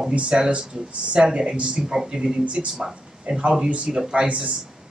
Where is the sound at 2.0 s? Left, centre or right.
Right.